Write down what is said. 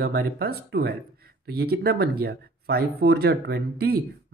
हमारे पास 12। तो ये कितना बन गया, 5 4 जा 20।